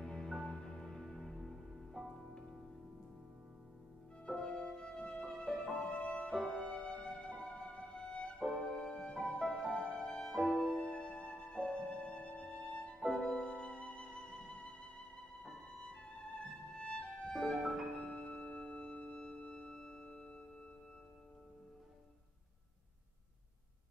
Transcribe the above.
(no speech)